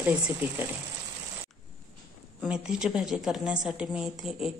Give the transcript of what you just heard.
रेसिपीकडे. मेथीची भाजी करण्यासाठी मी इथे एक